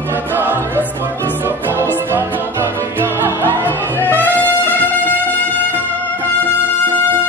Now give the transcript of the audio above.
Fatales con tus ojos, paloma mía.